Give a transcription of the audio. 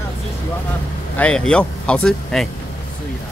吃喜欢吗？哎，有好吃哎。是。